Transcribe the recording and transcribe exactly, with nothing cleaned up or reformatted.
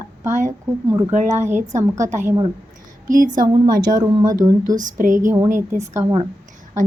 पाय खूप मुरगळला आहे, चमकत आहे म्हणून. प्लीज जाऊन माझ्या रूममधून तू स्प्रे घेऊन येतेस का म्हणून.